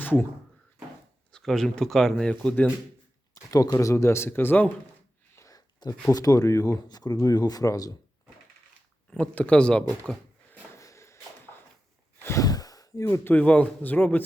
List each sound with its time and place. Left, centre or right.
0.0 s speech: left
1.3 s speech: centre
2.3 s speech: centre
3.3 s speech: left
3.9 s a man's voice: left
5.3 s speech: left
6.7 s speech: left
9.0 s speech: centre
10.8 s shuffle: left
12.4 s sigh: left
13.1 s a man's voice: left
13.4 s a man's voice: centre